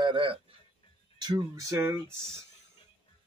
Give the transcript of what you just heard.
At 2 cents.